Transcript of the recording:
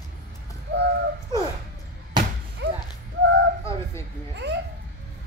Nah, overthinking it.